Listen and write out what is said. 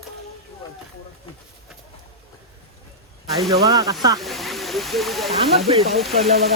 आई बघा कसा पाऊस पडला बघा.